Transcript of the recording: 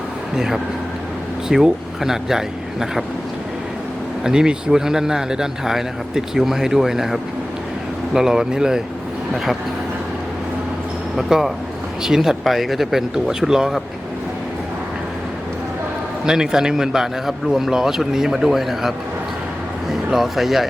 นี่ครับ คิ้วขนาดใหญ่นะครับ อันนี้มีคิ้วทั้งด้านหน้าและด้านท้ายนะครับ ติดคิ้วมาให้ด้วยนะครับหล่อๆแบบนี้เลยนะครับ แล้วก็ชิ้นถัดไปก็จะเป็นตัวชุดล้อครับ ใน110,000 บาทนะครับ รวมล้อชุดนี้มาด้วยนะครับนี่ล้อไซส์ใหญ่